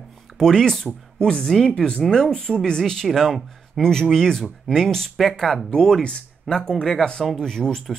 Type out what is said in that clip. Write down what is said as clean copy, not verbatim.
Por isso, os ímpios não subsistirão no juízo, nem os pecadores na congregação dos justos.